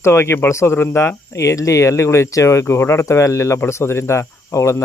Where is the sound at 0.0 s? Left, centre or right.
Left.